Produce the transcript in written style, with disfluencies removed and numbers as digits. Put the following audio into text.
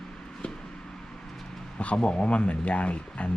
แล้วเขาบอกว่ามันเหมือนยางอีกอัน